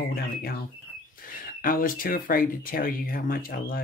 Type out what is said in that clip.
Hold of it, y'all. I was too afraid to tell you how much I love.